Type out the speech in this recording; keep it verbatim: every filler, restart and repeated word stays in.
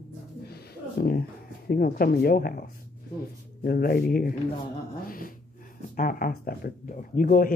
Yeah, she gonna come in your house. This lady here. No, uh-uh. I'll, I'll stop at the door. You go ahead.